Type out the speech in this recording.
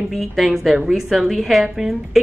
Be things that recently happened. It